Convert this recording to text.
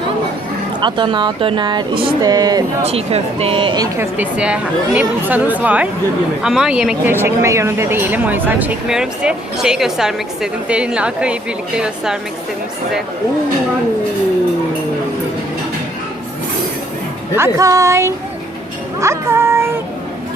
Adana, döner, işte çiğ köfte, el köftesi, ne bulsanız var. Ama yemekleri çekme yönünde değilim. O yüzden çekmiyorum size. Şeyi göstermek istedim. Derin'le Akay'ı birlikte göstermek istedim size. Akay! Akay!